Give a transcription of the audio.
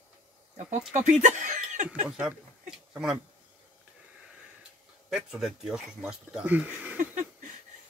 Ja pokka pitää. On se semmonen Pepsodentti joskus maistu tää.